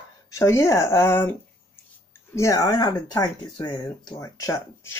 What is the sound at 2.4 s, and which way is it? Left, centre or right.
Speech, left.